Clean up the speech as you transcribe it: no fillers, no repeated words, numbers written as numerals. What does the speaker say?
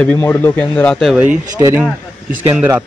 सभी मॉडलों के अंदर आता है भाई स्टीयरिंग इसके अंदर आता।